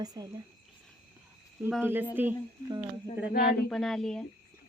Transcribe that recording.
बसायला. येतीलच ती. इकडं ज्ञानू पण आली आहे.